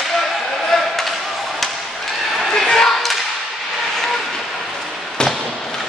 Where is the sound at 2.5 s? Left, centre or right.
Centre.